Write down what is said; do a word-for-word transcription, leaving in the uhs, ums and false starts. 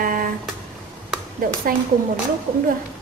Đậu xanh cùng một lúc cũng được.